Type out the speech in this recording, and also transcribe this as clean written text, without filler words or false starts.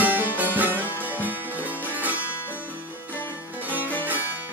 (no speech)